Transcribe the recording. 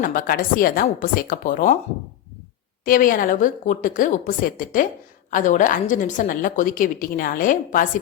நம்ம கடைசியாக தான் உப்பு சேர்க்க போகிறோம். தேவையான அளவு கூட்டுக்கு உப்பு சேர்த்துட்டு அதோட 5 நிமிஷம் நல்லா கொதிக்க விட்டிங்கனாலே பாசி.